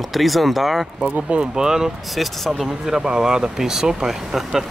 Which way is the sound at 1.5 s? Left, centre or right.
Centre.